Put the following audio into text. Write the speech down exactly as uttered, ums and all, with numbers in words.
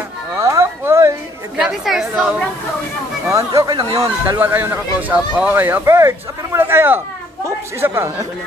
Oh, boy. Grabe sir, sobrang close up. Oh, okay lang yun. Dalawa tayo naka-close up. Okay, oh, birds, apir muna tayo. Oops, isa pa.